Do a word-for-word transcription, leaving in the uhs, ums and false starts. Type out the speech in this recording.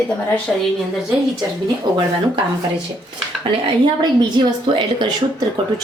તમારા શરીરની અંદર જયેલી ચરબીને ઓગાળવાનું કામ કરે છે. અને અહીંયા આપણે એક બીજી વસ્તુ એડ કરીશું, ત્રિકટુ.